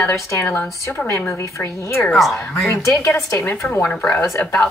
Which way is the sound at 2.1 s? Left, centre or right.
Centre.